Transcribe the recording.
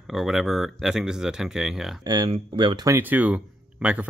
Or whatever. I think this is a 10K, yeah. And we have a 22 microfarad.